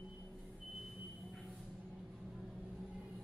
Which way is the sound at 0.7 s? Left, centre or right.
Centre.